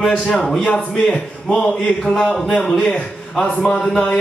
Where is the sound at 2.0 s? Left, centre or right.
Centre.